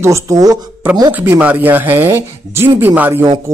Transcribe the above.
दोस्तों प्रमुख बीमारियां हैं जिन बीमारियों को।